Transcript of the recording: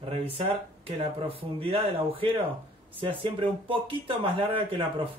Revisar que la profundidad del agujero sea siempre un poquito más larga que la profundidad.